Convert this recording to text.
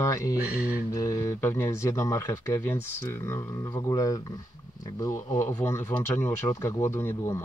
I pewnie z jedną marchewkę, więc no, w ogóle jakby o włączeniu ośrodka głodu nie było mowy.